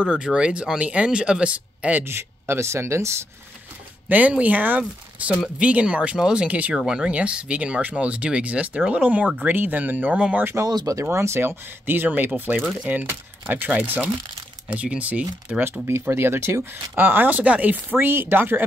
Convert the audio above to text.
Droids on the Edge of Ascendance. Then we have some vegan marshmallows, in case you were wondering. Yes, vegan marshmallows do exist. They're a little more gritty than the normal marshmallows, but they were on sale. These are maple flavored, and I've tried some. As you can see, the rest will be for the other two. I also got a free Dr.